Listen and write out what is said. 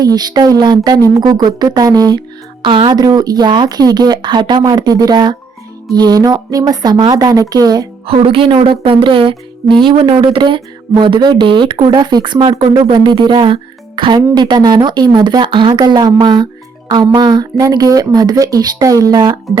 ಇಷ್ಟ ಇಲ್ಲ ಅಂತ ನಿಮಗೂ ಗೊತ್ತು ತಾನೆ? ಆದ್ರೂ ಯಾಕೆ ಹೀಗೆ ಹಠ ಮಾಡ್ತಿದ್ದೀರಾ? ಏನೋ ನಿಮ್ಮ ಸಮಾಧಾನಕ್ಕೆ ಹುಡುಗಿ ನೋಡೋಕ್ ಬಂದ್ರೆ ನೀವು ನೋಡಿದ್ರೆ ಮದುವೆ ಡೇಟ್ ಕೂಡ ಫಿಕ್ಸ್ ಮಾಡ್ಕೊಂಡು ಬಂದಿದ್ದೀರಾ. ಖಂಡಿತ ನಾನು ಈ ಮದುವೆ ಆಗಲ್ಲ ಅಮ್ಮ. ಅಮ್ಮ, ನನಗೆ ಮದುವೆ ಇಷ್ಟ ಇಲ್ಲ.